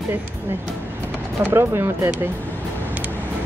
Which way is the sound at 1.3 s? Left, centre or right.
Right.